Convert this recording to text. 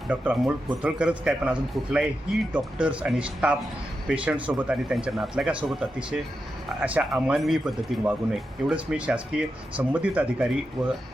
doctor Amol कोथळकरच काय, पण अजून कुठलाही डॉक्टर्स आणि स्टाफ पेशंटसोबत आणि त्यांच्या नातलगासोबत अतिशय अशा अमानवीय पद्धतीने वागू नये, एवढंच मी शासकीय संबंधित अधिकारी व